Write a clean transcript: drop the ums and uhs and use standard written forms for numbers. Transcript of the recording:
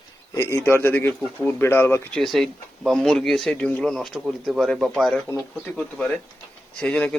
এই দরজা দিকে কুকুর, বেড়াল বা কিছু এসে বা মুরগি এসে ডিমগুলো নষ্ট করে দিতে পারে বা পায়রার কোনো ক্ষতি করতে পারে, সেই জন্য।